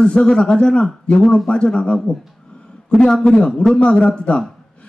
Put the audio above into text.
썩어나가잖아. 영혼은 빠져나가고. 그래 안 그래? 우리 엄마 그랍디다.